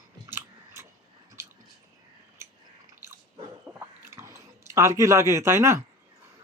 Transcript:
আর কি লাগে, তাই না?